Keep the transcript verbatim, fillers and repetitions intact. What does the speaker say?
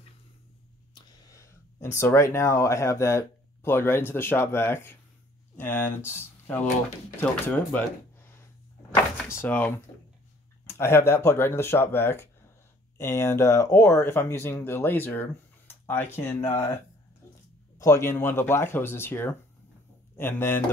And so right now I have that plugged right into the shop vac, and it's got a little tilt to it, but so I have that plugged right into the shop vac. And, uh, or if I'm using the laser, I can, uh, plug in one of the black hoses here, and then the